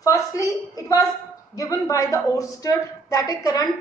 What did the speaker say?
Firstly, it was given by the Oersted that a current